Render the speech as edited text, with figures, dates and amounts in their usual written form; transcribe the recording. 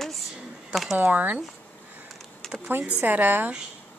The horn, the poinsettia.